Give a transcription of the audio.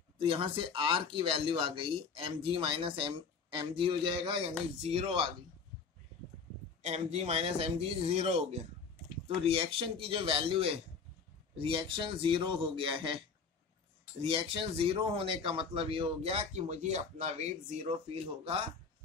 तो यहाँ से आर की वैल्यू आ गई mg minus mg हो जाएगा, यानी ज़ीरो आ गई, mg minus mg zero हो गया। तो रिएक्शन की जो वैल्यू है, रिएक्शन ज़ीरो हो गया है। रिएक्शन ज़ीरो होने का मतलब ये हो गया कि मुझे अपना wait zero feel होगा।